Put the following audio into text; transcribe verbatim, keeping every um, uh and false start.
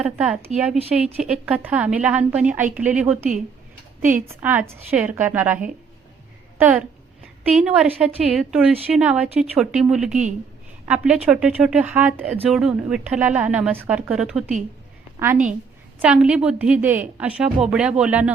करतात याविषयीची एक कथा मी लहानपणी ऐकलेली होती, तीच आज शेअर करणार आहे. तर तीन वर्षाची तुळशी नावाची छोटी मुलगी आपले छोटे छोटे हात जोडून विठ्ठलाला नमस्कार करत होती आणि चांगली बुद्धी दे अशा बोबड्या बोलानं.